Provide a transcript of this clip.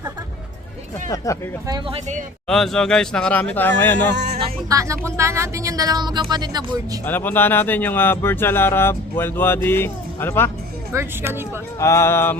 Oh, so guys, nakarami tayo ngayon, no? Napunta natin yung dalawang magkapatid na Burj. Ano, puntahan natin yung Burj Al Arab, Wild Wadi, ano pa? Burj Khalifa.